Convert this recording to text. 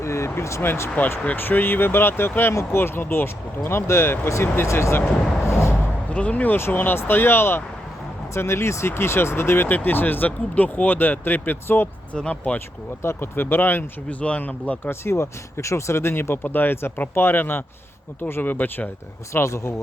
більш-менш пачку. Якщо її вибирати окремо кожну дошку, то вона буде по 7 тисяч за куб. Зрозуміло, що вона стояла. Це не ліс, який зараз до 9 тисяч за куб доходить, 3500 це на пачку. Отак от вибираємо, щоб візуально була красива. Якщо всередині попадається пропарена, ну то вже вибачайте. Сразу говорю.